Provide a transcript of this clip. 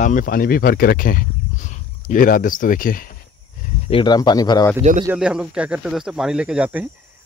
Drum में पानी भी भर के रखे हैं। ये रहा दोस्तों, देखिए एक ड्राम पानी भरा हुआ था। जल्दी से जल्दी हम लोग क्या करते हैं दोस्तों, पानी लेके जाते हैं।